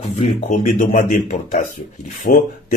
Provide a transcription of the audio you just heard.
Couvrir combien de mois d'importation? Il faut.